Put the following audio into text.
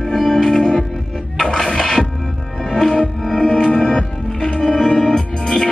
(no speech)